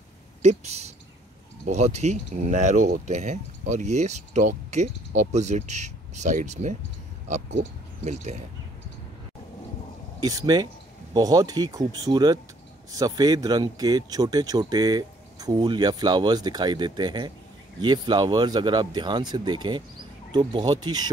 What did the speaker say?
Tips बहुत ही narrow होते हैं और ये स्टॉक के ऑपोजिट साइड्स में आपको मिलते हैं। इसमें बहुत ही खूबसूरत सफ़ेद रंग के छोटे-छोटे फूल या फ्लावर्स दिखाई देते हैं। ये फ्लावर्स अगर आप ध्यान से देखें तो बहुत ही।